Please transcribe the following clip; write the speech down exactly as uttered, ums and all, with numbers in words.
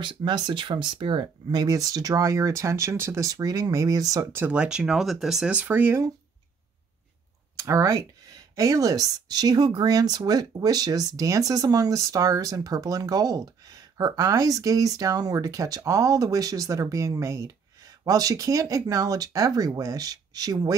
Message from Spirit. Maybe it's to draw your attention to this reading. Maybe it's to let you know that this is for you. All right. Aelis, she who grants wishes, dances among the stars in purple and gold. Her eyes gaze downward to catch all the wishes that are being made. While she can't acknowledge every wish, she waits.